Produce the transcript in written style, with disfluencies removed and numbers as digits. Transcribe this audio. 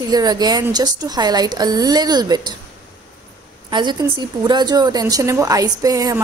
Concealer again just to highlight a little bit. As you can see, पूरा जो attention है वो eyes पे है।